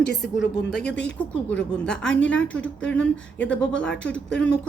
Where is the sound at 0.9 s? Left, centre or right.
Left.